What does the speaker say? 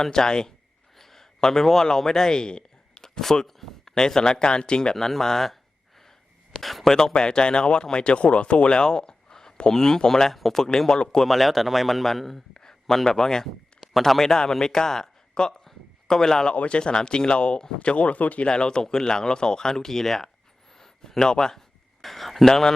มั่นใจ มันเป็นเพราะว่าเราไม่ได้ ฝึกในสถานการณ์จริงแบบนั้นมา ไม่ต้องแปลกใจนะครับว่าทำไมเจอคู่ต่อสู้แล้ว ผมอะไรผมฝึกเลี้ยงบอลหลบกวนมาแล้ว แต่ทำไมมันแบบว่าไง มันทำไม่ได้มันไม่กล้า ก็เวลาเราเอาไปใช้สนามจริงเราเจอคู่ต่อสู้ทีไรเราส่งขึ้นหลังเราส่งออกข้างทุกทีเลยอะ นึกออกปะ ดังนั้น